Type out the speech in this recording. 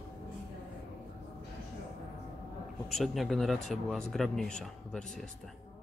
Poprzednia generacja była zgrabniejsza w wersji ST.